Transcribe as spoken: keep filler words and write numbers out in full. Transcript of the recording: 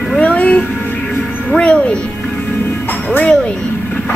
Really? Really? Really?